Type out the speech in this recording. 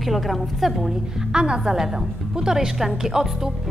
kg cebuli, a na zalewę 1,5 szklanki octu,